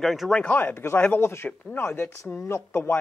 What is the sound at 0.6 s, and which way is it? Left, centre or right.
Speech, left.